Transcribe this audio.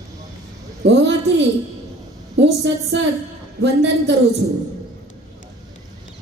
હોવાથી હું સત સત વંદન કરું છું.